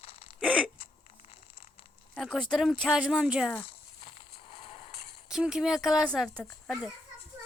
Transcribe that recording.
Ya koçlarım Kazım amca. Kim kimi yakalarsa artık. Hadi.